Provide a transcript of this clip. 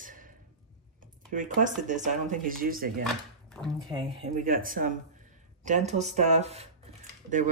He requested this. I don't think he's used it yet. Okay, and we got some dental stuff. There